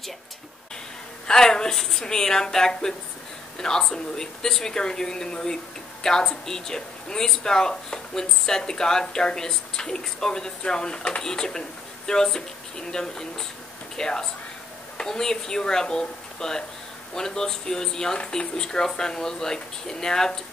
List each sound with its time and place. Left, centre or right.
1.2 s speech: left